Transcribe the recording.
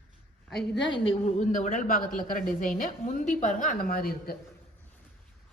இதுதான் இந்த உடல் பாகத்தில் இருக்கிற டிசைனு. முந்தி பாருங்க, அந்த மாதிரி இருக்குது.